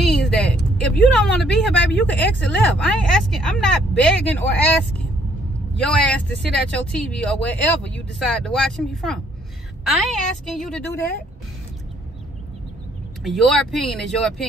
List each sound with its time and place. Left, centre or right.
0.3 s a sound: centre
0.7 s speech: centre
10.4 s speech: centre
13.2 s speech: centre